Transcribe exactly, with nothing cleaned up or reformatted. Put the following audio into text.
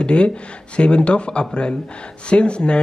Day, seventh of April. Since.